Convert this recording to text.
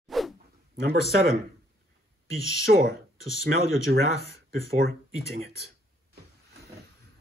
Number 7, be sure to smell your giraffe before eating it.